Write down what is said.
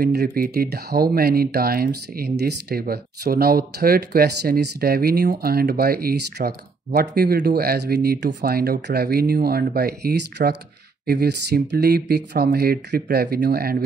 Been repeated how many times in this table? So now third question is revenue earned by each truck. What we will do, as we need to find out revenue earned by each truck, we will simply pick from here trip revenue and